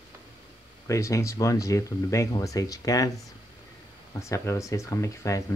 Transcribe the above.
Oi gente, bom dia, tudo bem com vocês de casa? Vou mostrar pra vocês como é que faz um